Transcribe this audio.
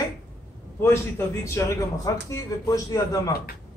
פה יש לי את ה-Vix שהרגע מחקתי, ופה יש לי אדמה.